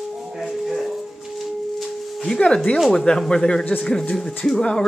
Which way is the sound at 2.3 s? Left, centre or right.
Left.